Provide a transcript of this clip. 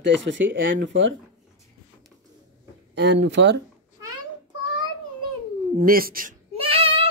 त्यसपछि N for nest.